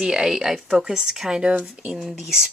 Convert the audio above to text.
I focused kind of in the